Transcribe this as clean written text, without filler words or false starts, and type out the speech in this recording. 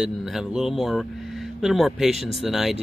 And have a little more patience than I do.